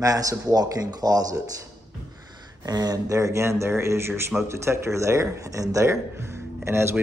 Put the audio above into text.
Massive walk-in closets. And there again, there is your smoke detector there and there. And as we